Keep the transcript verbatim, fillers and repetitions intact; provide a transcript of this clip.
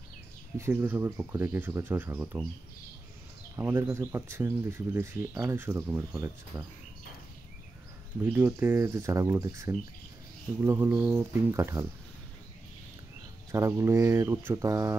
কৃষি এগ্রো শপের পক্ষ থেকে শুভেচ্ছা ও স্বাগতম। আমাদের কাছে পাচ্ছেন দেশি বিদেশি আড়াইশো রকমের ফলের চারা। ভিডিওতে যে চারাগুলো দেখছেন এগুলো হলো পিঙ্ক কাঁঠাল। চারাগুলোর উচ্চতা।